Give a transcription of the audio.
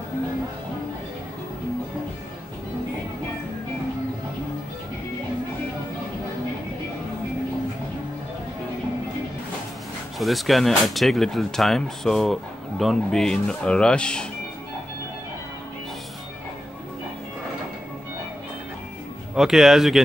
So this can take little time, so don't be in a rush. Okay, as you can